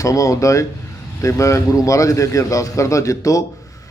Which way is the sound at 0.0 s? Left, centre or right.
Left.